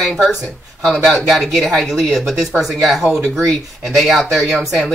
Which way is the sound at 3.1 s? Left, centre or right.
Right.